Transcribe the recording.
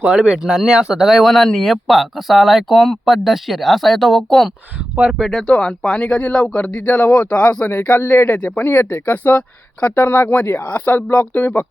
फळ भेटणार नाही असं तर काही होणार नाही. हे पा कसा आलाय कोंब पद्धतशीर असा येतो व कोंब परफेक्ट येतो. आणि पाणी कधी लवकर दिलेलं होतं असं नाही का लेट येते, पण येते कसं खतरनाकमध्ये. असाच ब्लॉग तुम्ही फक्त.